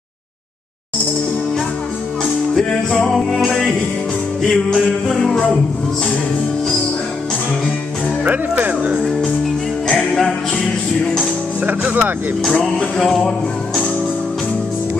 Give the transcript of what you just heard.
There's only 11 roses. Freddy Fender. And I choose you Sounds just like him. From the garden.